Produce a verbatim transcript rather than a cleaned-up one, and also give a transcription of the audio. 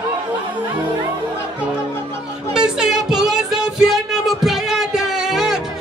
Me say you put some fear na my prayer them.